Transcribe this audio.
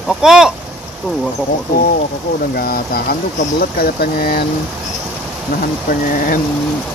Koko. Tuh, Koko tuh. Koko udah nggak tahan tuh, kebelet kayak pengen nahan, pengen.